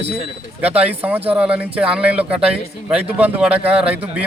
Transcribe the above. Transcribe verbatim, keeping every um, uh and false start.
గత ఐదు సంవత్సరాల నుంచి ఆన్లైన్లో కట్ అయ్యి రైతు బంధు పడక, రైతు బీమా.